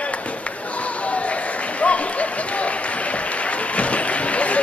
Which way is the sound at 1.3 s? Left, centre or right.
Left.